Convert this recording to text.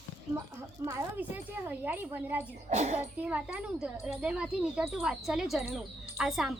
મારો વિષય છે હરિયાળી વનરાજી, ધરતી માતાનું હૃદયમાંથી નીતરતું વાત્સલ્ય ઝરણું. આ.